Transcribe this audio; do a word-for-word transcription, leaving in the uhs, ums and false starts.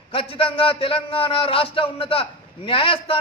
ఖచ్చితంగా తెలంగాణ రాష్ట్ర ఉన్నత న్యాయస్థానం.